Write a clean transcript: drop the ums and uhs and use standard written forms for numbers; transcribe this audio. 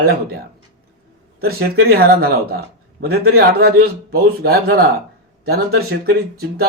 होत्या, तर शेतकरी हैराण झाला होता. मध्यंतरी 8-10 दिवस पाऊस गायब झाला, त्यानंतर शेतकरी चिंता.